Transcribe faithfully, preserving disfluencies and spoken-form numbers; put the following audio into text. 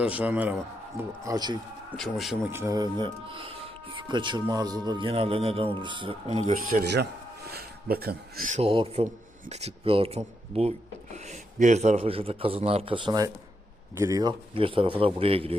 Arkadaşlar merhaba. Bu Arçelik çamaşır makinelerinde su kaçırma arızaları genelde neden olur, size onu göstereceğim. Bakın şu hortum küçük bir hortum. Bu bir tarafı şurada kazın arkasına giriyor. Bir tarafı da buraya giriyor.